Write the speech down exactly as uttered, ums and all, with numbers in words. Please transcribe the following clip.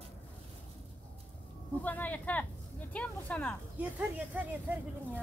Bu bana yeter. Yetiyor mu bu sana? Yeter yeter yeter gülüm ya.